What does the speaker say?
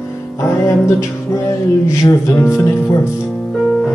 I am the treasure of infinite worth.